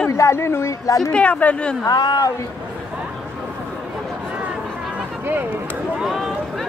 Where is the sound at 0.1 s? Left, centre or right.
Left.